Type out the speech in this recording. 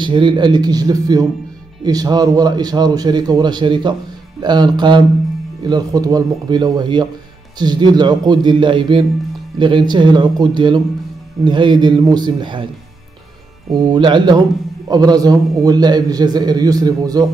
التشهيري الآن اللي كيجلب فيهم اشهار وراء اشهار وشركه وراء شركة، الآن قام إلى الخطوة المقبلة وهي تجديد العقود ديال اللاعبين اللي غينتهي العقود ديالهم النهاية ديال الموسم الحالي، ولعلهم ابرزهم هو اللاعب الجزائري يسري بوزوق.